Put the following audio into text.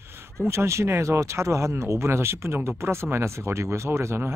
홍천 시내에서 차로 한 5분에서 10분 정도 플러스 마이너스 거리고요. 서울에서는.